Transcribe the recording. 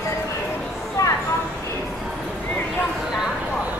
品、化妆品、日用杂货。